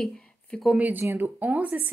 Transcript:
Ficou medindo 11